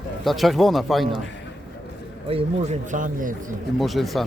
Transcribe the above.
Ta czerwona, fajna. O i murzyn samiec. I murzyn.